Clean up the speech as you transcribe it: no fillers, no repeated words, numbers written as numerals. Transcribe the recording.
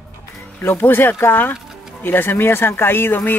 Lo puse acá y las semillas han caído, miren.